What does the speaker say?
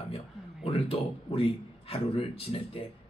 오늘도 우리 하루를 지낼 때.